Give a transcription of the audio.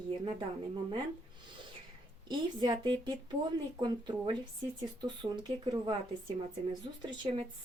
Є на даний момент. І взяти під повний контроль всі ці стосунки, керувати всіма цими зустрічами.